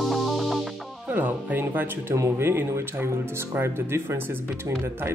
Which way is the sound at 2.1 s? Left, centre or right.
Right.